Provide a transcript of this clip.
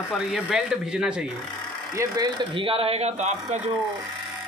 पर ये बेल्ट भीजना चाहिए। ये बेल्ट भीगा रहेगा तो आपका जो।